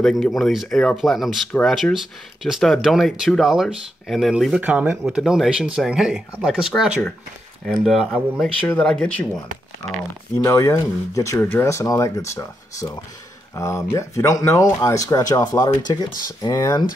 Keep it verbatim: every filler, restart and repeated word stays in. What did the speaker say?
They can get one of these A R Platinum scratchers. Just uh, donate two dollars and then leave a comment with the donation saying, hey, I'd like a scratcher. And uh, I will make sure that I get you one. I'll email you and get your address and all that good stuff. So, um, yeah, if you don't know, I scratch off lottery tickets and